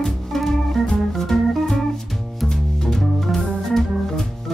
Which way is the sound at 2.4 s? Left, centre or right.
Centre.